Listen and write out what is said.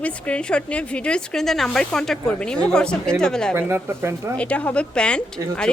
Screenshot নিয়ে video স্ক্রিনে number contact করবেন। ইমো হোয়াটসঅ্যাপ কিন্তু অ্যাভেলেবল। প্যান্টটা। এটা হবে প্যান্ট আর।